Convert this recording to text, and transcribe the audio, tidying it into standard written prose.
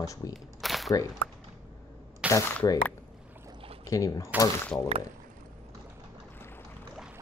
Much wheat. Great. That's great. Can't even harvest all of it.